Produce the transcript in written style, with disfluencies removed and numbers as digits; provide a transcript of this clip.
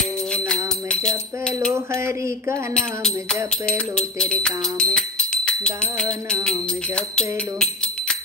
नाम जप लो हरि का नाम जप लो, तेरे काम गा नाम जप लो।